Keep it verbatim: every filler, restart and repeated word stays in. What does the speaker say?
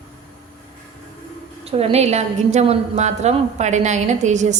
చూడండి, ఇలా గింజ మాత్రం పడినాగిన తీసేసి.